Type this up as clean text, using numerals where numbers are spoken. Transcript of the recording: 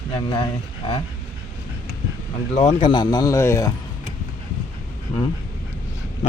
ยังไงฮะ มันร้อนขนาดนั้นเลยเหรอ